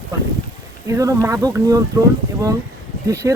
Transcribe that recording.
পারে। এই জন্য মাদক নিয়ন্ত্রণ এবং দেশের।